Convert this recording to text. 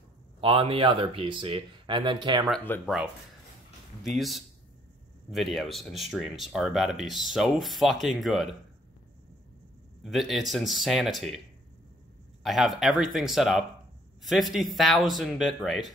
on the other PC, and then camera, bro, these videos and streams are about to be so fucking good that it's insanity. I have everything set up, 50,000 bitrate.